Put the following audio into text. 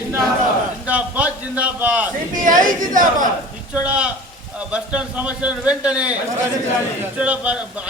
జిందాబాద్ జిందాబాద్. CPI జిందాబాద్. Ichoda bus stand సమస్యలను వెంటనే, ఇచ్చోడ.